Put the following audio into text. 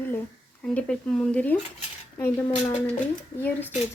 ഇല്ലേ, അണ്ടിപ്പരിപ്പ് മുന്തിരിയും അതിന്റെ മുകളിലാണെന്നുണ്ടെങ്കിൽ ഈ ഒരു സ്റ്റേജ്.